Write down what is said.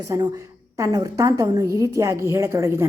ತನ್ನ ವೃತ್ತಾಂತವನ್ನು ಈ ರೀತಿಯಾಗಿ ಹೇಳತೊಡಗಿದನು.